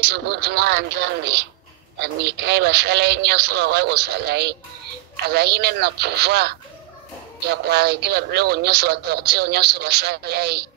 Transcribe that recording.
Butu mwana Nzambe, bameka ye, basala ye nyonso bakoki kosala ye. Azalaki même na pouvoir ya koarrêter babiloko nyonso, batorture nyonso basala ye.